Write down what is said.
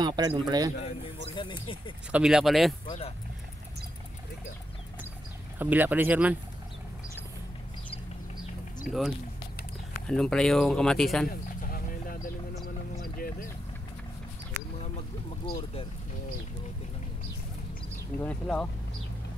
Nga pala, doon pala yan. Sa kabila pala yan. Kabila pala, Sherman. Doon. Andun pala yung kamatisan. Saka ngayon dadali mo naman ng mga Jedi. Yung mga mag-order. Oo, bunutin lang yun. Andun na sila oh.